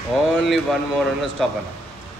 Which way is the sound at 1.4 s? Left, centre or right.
Centre.